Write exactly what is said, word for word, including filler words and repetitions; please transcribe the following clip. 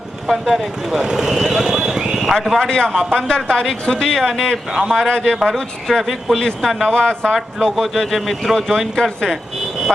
પંદર એક દિવસ, અઠવાડિયામાં પંદર તારીખ સુધી. અને અમારા જે ભરૂચ ટ્રાફિક પોલીસના નવા સાઠ લોકો જે જે મિત્રો જોઈન કરશે.